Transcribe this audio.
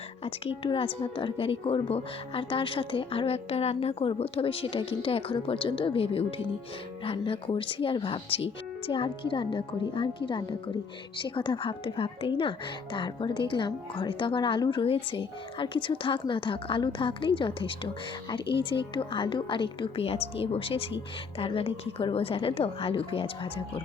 আজকে একটু রাজমার তরকারি করব আর তার সাথে আরও একটা রান্না করব, তবে সেটা কিন্তু এখনও পর্যন্ত ভেবে উঠিনি। রান্না করছি আর ভাবছি যে আর কি রান্না করি, আর কি রান্না করি, সে কথা ভাবতে ভাবতেই না তারপর দেখলাম ঘরে তো আবার আলু রয়েছে, আর কিছু থাক না থাক আলু থাকলেই যথেষ্ট। আর এই যে একটু আলু আর একটু পেঁয়াজ নিয়ে বসেছি, তার মানে কী করবো জানো তো, আলু পেঁয়াজ ভাজা করব।